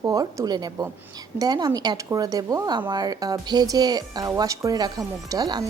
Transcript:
পর তুলে নেব। দেন আমি অ্যাড করে দেব আমার ভেজে ওয়াশ করে রাখা মুগ ডাল। আমি